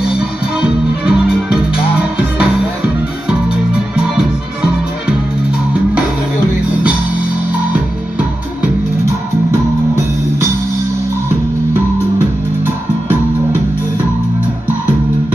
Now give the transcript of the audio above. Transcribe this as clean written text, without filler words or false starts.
Barra de 6 leve, 2, 3, 4, 5, 6 leve. Ultravioleta.